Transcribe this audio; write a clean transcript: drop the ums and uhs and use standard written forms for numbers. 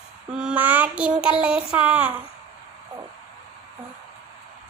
มากินกันเลยค่ะ